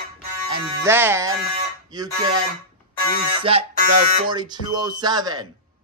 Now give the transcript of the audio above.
And then you can reset the 4207.